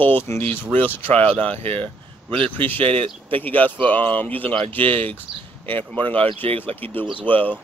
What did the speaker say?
Poles and these reels to try out down here. Really appreciate it. Thank you guys for using our jigs and promoting our jigs like you do as well.